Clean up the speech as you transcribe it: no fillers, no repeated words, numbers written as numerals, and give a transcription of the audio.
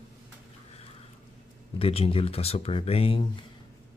O dedinho dele tá super bem.